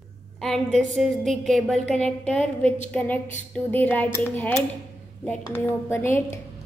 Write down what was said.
And this is the cable connector which connects to the writing head. Let me open it.